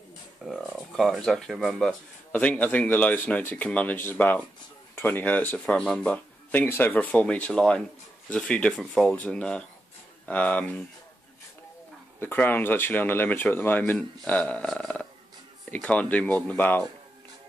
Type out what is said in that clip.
I can't exactly remember. I think the lowest note it can manage is about 20 hertz if I remember. I think it's over a 4 meter line. There's a few different folds in there. The crown's actually on a limiter at the moment. It can't do more than about